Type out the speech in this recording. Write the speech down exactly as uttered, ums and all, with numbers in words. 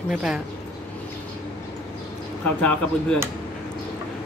ไม่แพ้ ข้าวเช้าครับเพื่อนๆ